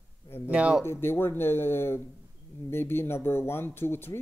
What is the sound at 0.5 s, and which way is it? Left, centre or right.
Speech, centre.